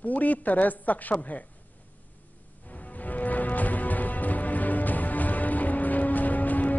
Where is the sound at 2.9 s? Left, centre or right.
Left.